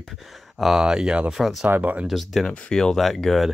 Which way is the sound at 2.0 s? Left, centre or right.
Centre.